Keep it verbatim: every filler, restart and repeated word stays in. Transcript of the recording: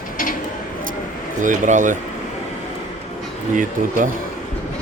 Коли брали її тут.